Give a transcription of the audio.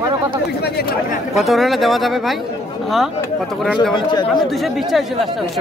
কত করে হলে দেওয়া যাবে ভাই? হ্যাঁ, কত করে হলে দেওয়া যাবে? আমি 220 চাইছি লাস্টে।